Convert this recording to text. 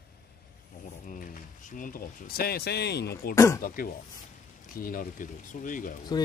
ほら、うん、指紋とか繊維残るだけは気になるけど、それ以外は。それ。